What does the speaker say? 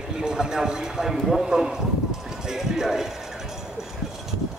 People have now reclaimed 1 month and 8 days.